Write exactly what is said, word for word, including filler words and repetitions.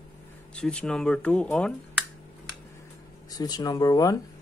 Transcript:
Switch number two on, switch number one.